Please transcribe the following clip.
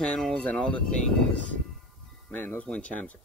Channels and all the things. Man, those wind chimes are